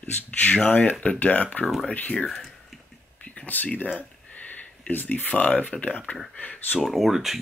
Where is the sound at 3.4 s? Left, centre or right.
Left.